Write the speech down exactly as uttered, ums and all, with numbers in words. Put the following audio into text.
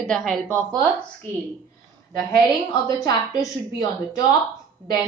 With the help of a scale. The heading of the chapter should be on the top, then